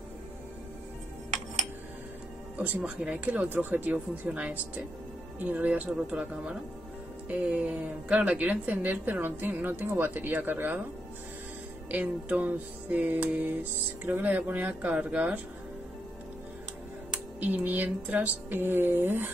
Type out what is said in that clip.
¿Os imagináis que el otro objetivo funciona este? Y en realidad se ha roto la cámara. Claro, la quiero encender, pero no tengo batería cargada. Entonces, creo que la voy a poner a cargar. Y mientras...